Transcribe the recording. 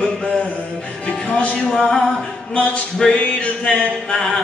Above, because you are much greater than my.